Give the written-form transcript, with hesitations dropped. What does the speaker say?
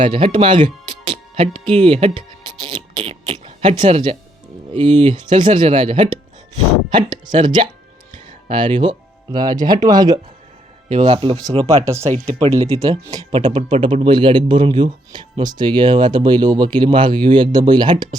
राजा हट माग, हट की हट, हट सर्जा, ई चल सर्जा राजा हट हट सर्जा. अरे हो राजा हट माग. हे बघा आपलं सगळं पाटाचं साहित्य पडले तिथं. पटापट पटापट बैलगाडीत भरून घेऊ मस्त. आता बैल उभा केली, माग घेऊ एकदा बैल. हट.